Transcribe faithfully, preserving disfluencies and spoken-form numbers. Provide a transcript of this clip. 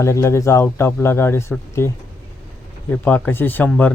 मालक लगेच आउट ऑफला गाडी सुटते. हे पहा कशी शंभर.